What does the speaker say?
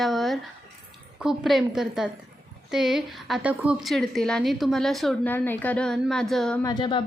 खूप प्रेम करतात. ते आता खूप चिडतील आणि तुम्हाला सोडणार नाही, कारण माझं माझ्या बाबा.